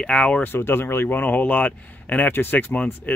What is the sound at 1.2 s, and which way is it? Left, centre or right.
Speech, left.